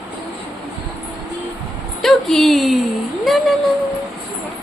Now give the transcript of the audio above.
টুকি, না না না।